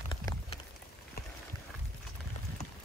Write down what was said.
(no speech)